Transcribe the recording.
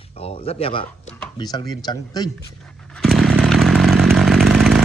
Đó, rất đẹp ạ. Bình xăng rin trắng tinh.